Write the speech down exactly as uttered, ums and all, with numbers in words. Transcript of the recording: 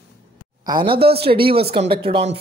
Another study was conducted on